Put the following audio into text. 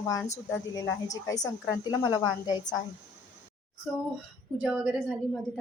वाणसुद्धा दिलेलं आहे, जे काही संक्रांतीला मला वाण द्यायचं आहे. सो पूजा वगैरे झाली माझी.